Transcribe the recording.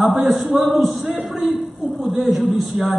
Abençoando sempre o Poder Judiciário.